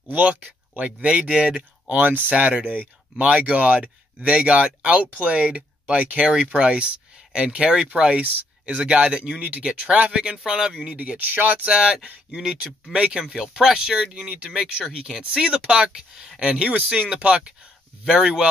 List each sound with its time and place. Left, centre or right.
0.1 s speech: right; by 10.7 s centre
10.7 s speech: right
11.6 s speech: centre
13.3 s speech: centre
14.1 s speech: right
14.6 s speech: centre